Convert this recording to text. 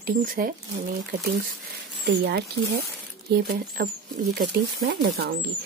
Cuttings है, मैंने cuttings तैयार की है, ये मैं अब ये कटिंग्स मैं लगाऊंगी।